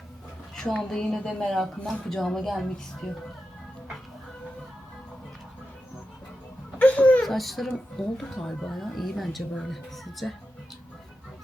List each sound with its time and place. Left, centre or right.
0.5 s a woman's voice: centre
6.7 s a sound: centre
7.2 s a woman's voice: centre